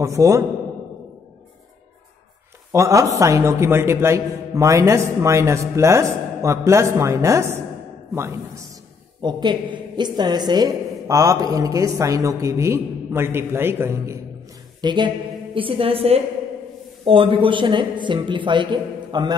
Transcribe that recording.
और 4। और अब साइनों की multiply, minus minus plus और plus minus minus. Okay, इस तरह से आप इनके साइनों की भी मल्टीप्लाई करेंगे। ठीक है, इसी तरह से और भी क्वेश्चन है सिंप्लीफाई के। अब मैं